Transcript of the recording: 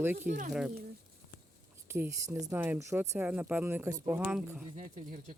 Великий гриб. Якийсь, не знаємо, що це, напевно, якась поганка. Відрізняється від гірчака.